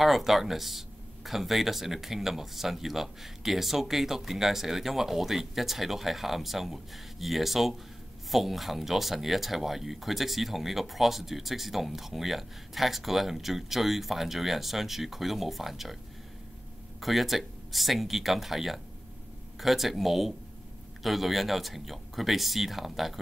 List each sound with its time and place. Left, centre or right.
0.0 s speech: centre
17.0 s speech: centre